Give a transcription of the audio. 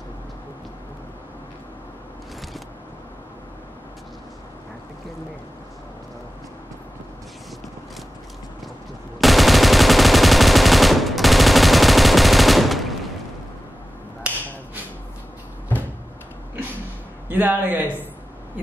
ഇതാണ് ഗൈസ്.